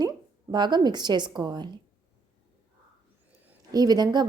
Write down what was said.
బాగా మిక్స్ చేసుకోవాలి. ఈ విధంగా.